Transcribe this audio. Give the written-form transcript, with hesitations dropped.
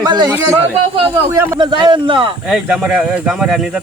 বউ, বউ, বউ, বউ। যায়েন না। এই জামারা নিয়ে।